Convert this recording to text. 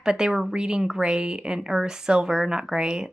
But they were reading gray and or silver, not gray.